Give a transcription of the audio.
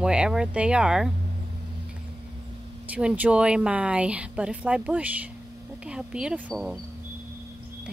Wherever they are to enjoy my butterfly bush. Look at how beautiful.